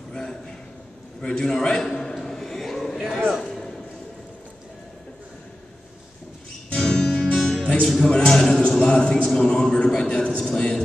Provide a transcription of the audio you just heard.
All right. Everybody doing all right? Yeah. Thanks for coming out. I know there's a lot of things going on. Murder by Death is playing.